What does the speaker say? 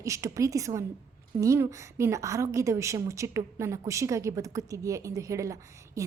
ಇಷ್ಟು ಪ್ರೀತಿಸುವ ನೀನು ನಿನ್ನ ಆರೋಗ್ಯದ ವಿಷಯ ಮುಚ್ಚಿಟ್ಟು ನನ್ನ ಖುಷಿಗಾಗಿ ಬದುಕುತ್ತಿದ್ದೀಯಾ ಎಂದು ಹೇಳಲ್ಲ.